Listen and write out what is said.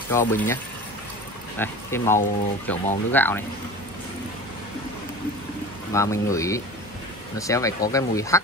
Cho bình nhé. Đây, cái màu kiểu màu nước gạo này. Và mình ngửi nó sẽ phải có cái mùi hắc.